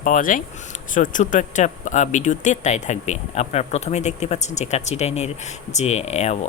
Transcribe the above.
পাওয়া যায়। সো ছোট্ট একটা ভিডিওতে তাই থাকবে। আপনারা প্রথমেই দেখতে পাচ্ছেন যে কাচ্চি ডাইনের যে